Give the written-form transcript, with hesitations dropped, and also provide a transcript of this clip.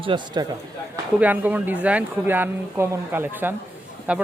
টাকা। খুবই uncommon design, খুবই আনকমন কালেকশান। তারপর।